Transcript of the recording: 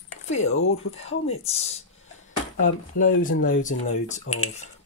Filled with helmets. Loads and loads and loads of